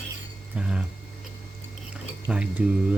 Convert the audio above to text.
Like do.